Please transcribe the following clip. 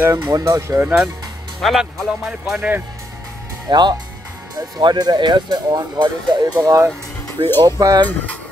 Wunderschönen Thailand. Hallo meine Freunde. Ja, es ist heute der erste und heute ist ja überall Reopen.